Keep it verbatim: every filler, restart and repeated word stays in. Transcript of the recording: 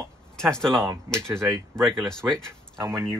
Test alarm, which is a regular switch, and when you